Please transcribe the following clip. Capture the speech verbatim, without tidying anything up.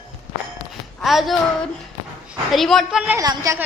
अजून रिमोट पण राहील आमच्याकडे.